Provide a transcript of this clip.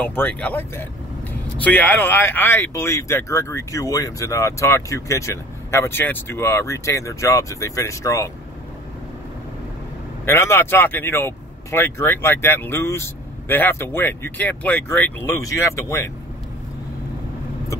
Don't break. I like that. So, yeah, I believe that Gregory Q. Williams and Todd Q. Kitchen have a chance to retain their jobs if they finish strong. And I'm not talking, you know, play great like that and lose. They have to win. You can't play great and lose. You have to win. The